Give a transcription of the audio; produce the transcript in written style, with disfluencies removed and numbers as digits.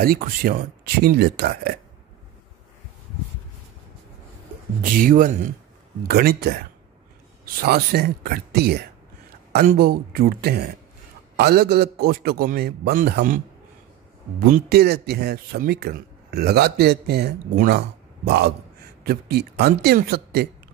खुशियां छीन लेता है। जीवन गणित है, सांसें घटती है, अनुभव जुड़ते हैं, अलग अलग कोष्टकों में बंद हम बुनते रहते हैं समीकरण, लगाते रहते हैं गुणा भाग, जबकि अंतिम सत्य।